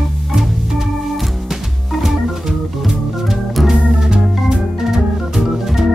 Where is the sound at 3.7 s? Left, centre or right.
Right.